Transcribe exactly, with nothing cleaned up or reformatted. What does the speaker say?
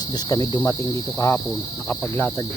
Dos kami dumating dito kahapon, nakapaglatag.